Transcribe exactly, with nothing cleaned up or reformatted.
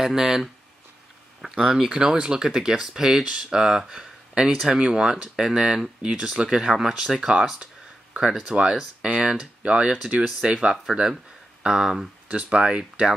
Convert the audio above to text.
And then um, you can always look at the gifts page uh, anytime you want, and then you just look at how much they cost, credits wise, and all you have to do is save up for them um, just by downloading.